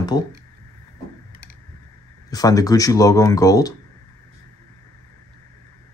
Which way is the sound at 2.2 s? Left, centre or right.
Centre.